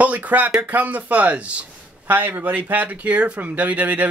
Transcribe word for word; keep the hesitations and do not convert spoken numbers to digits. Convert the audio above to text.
Holy crap, here come the fuzz! Hi everybody, Patrick here from w w w.